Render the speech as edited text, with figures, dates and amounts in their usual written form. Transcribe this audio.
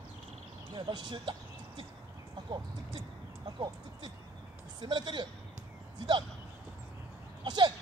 Viens, va le chercher. Tac, tic, tic. Encore, tic, tic. Encore, tic, tic. Il se met à l'intérieur. Zidane. Enchaîne.